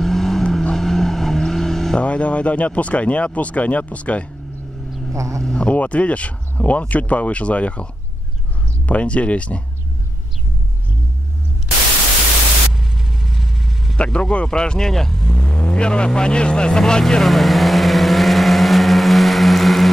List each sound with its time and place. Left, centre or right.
0.0 s vehicle: centre
2.0 s speech: left
5.1 s speech: right
5.4 s speech: centre
12.7 s vehicle: centre
13.9 s speech: centre
15.6 s vehicle: centre